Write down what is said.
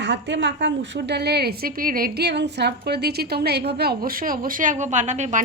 হাতে মাখা মুসুর ডালের রেসিপি রেডি এবং সার্ভ করে দিয়েছি। তোমরা এইভাবে অবশ্যই অবশ্যই একবার বানাবে।